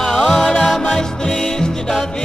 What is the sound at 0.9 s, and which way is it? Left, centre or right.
Music, left.